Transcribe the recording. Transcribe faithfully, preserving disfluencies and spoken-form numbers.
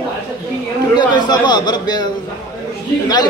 ولاد ça va بربي.